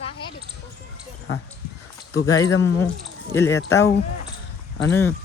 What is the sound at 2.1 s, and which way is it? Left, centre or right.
Speech, left.